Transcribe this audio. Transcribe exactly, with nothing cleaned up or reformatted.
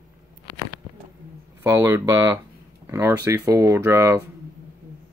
Followed by an R C four-wheel drive.